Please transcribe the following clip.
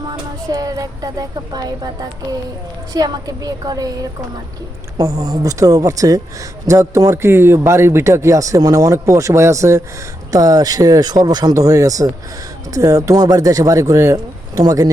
মানুষের একটা দেখা পাই বা তাকে সে আমাকে বিয়ে করে এরকম আর কি। ও, বুঝতে পারছি। যাক, তোমার কি বাড়ির ভিটা কি আছে? মানে অনেক প্রবাসী ভাই আছে, তা সে সর্বশান্ত হয়ে গেছে, তো তোমার বাড়িতে এসে বাড়ি করে তোমাকে নিয়ে।